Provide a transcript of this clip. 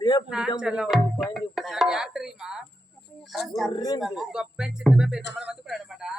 நான் செல்லம். நான் யார் தெரியுமா? உங்க அப்பன் சித்தப்பன் பெரியம்மா வந்து கூடாடுமாடா.